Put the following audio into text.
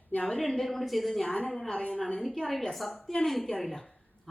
ഞാൻ അവർ രണ്ടുപേരും കൂടി ചെയ്ത് ഞാനെങ്ങനെ അറിയാനാണ്? എനിക്കറിയില്ല, സത്യമാണ്, എനിക്കറിയില്ല.